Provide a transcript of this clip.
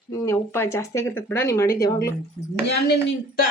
ಉಪ್ಪ ಜಾಸ್ತಿ ಆಗಿರ್ತೈತೆ ಬಿಡ, ನೀ ಮಾಡಿದ್ದು ಯಾವಾಗಲೂ. ನಾನು ನಿಂತ.